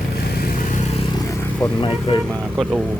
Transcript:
คนไม่เคยมาก็ดู